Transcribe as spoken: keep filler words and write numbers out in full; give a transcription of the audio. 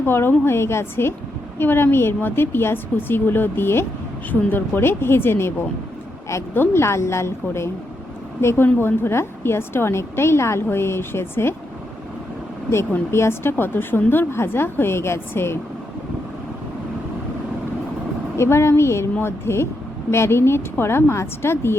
গরম হয়ে গেছে। এবার আমি এর মধ্যে পেঁয়াজ কুচিগুলো দিয়ে সুন্দর করে ভেজে নেব, একদম লাল লাল করে। দেখুন বন্ধুরা, পেঁয়াজটা অনেকটাই লাল হয়ে এসেছে। দেখুন পেঁয়াজটা কত সুন্দর ভাজা হয়ে গেছে। এবার আমি এর মধ্যে ম্যারিনেট করা মাছটা দিয়ে।